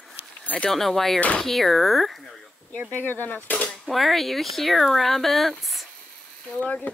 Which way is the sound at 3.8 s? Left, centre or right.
Centre.